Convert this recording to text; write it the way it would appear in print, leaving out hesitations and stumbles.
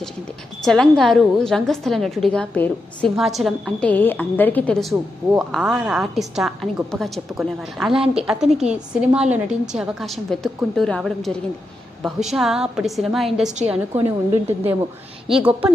జరిగింది. చలం గారు రంగస్థల నటుడిగా పేరు. సింహాచలం అంటే అందరికీ తెలుసు, ఓ ఆర్టిస్టా అని గొప్పగా చెప్పుకునేవారు. అలాంటి అతనికి సినిమాల్లో నటించే అవకాశం వెతుక్కుంటూ రావడం జరిగింది. బహుశా అప్పటి సినిమా ఇండస్ట్రీ అనుకోని ఉండుంటుందేమో, ఈ గొప్ప.